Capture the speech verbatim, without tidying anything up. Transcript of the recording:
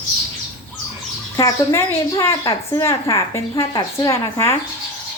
ค่ะคุณแม่มีผ้าตัดเสื้อค่ะ เป็นผ้าตัดเสื้อนะคะ